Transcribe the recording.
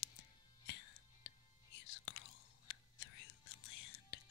And you scroll through the land.